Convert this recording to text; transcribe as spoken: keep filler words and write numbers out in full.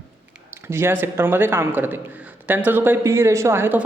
जी ह्या सेक्टरमध्ये काम करते. त्यांचा जो काही पी रेशो आहे तो.